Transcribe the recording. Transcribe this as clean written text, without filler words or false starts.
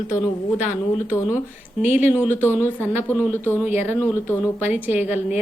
ఊదా నూలుతోనూ, నీలి నూలుతోనూ, సన్నపు నూలుతోనూ, ఎర్ర నూలుతోనూ పని చేయగల.